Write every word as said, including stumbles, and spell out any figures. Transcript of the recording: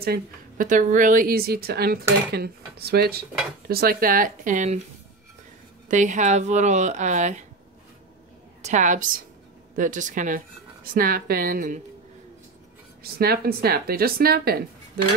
But they're really easy to unclick and switch, just like that. And they have little uh, tabs that just kind of snap in and snap and snap. They just snap in. They're